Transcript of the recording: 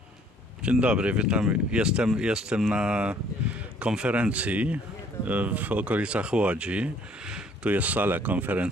Dzień dobry, witam. Jestem na konferencji w okolicach Łodzi. Tu jest sala konferencyjna.